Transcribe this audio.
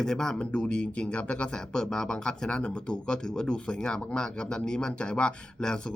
ในบ้านมันดูดีจริงๆครับและกระแสเปิดมาบังคับชนะ1ประตูก็ถือว่าดูสวยงามมากๆครับนัดนี้มั่นใจว่าแรงส